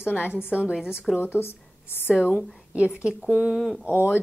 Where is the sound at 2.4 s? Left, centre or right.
Right.